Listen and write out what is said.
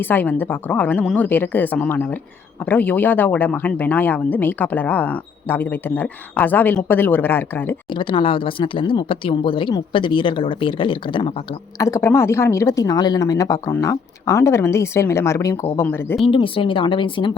ஈசாய் வந்து பார்க்குறோம். அவர் வந்து 300 பேருக்கு சமமானவர். அப்புறம் யோயாதாவோட மகன் பெனாயா வந்து மெய்காப்பலராக தாவீது வைத்திருந்தார். அசாவேல் 30இல் ஒருவராக இருக்கிறாரு. 24வது வசனத்துலேருந்து 39 வரைக்கும் 30 வீரர்களோட பேர்கள் இருக்கிறத நம்ம பார்க்கலாம். அதுக்கப்புறமா அதிகாரம் 24 நம்ம என்ன பார்க்குறோம்னா, ஆண்டவர் வந்து இஸ்ரேல் மேலே மறுபடியும் கோபம் வருது. மீண்டும் இஸ்ரேல் மீது ஆண்டவரின் சினம்.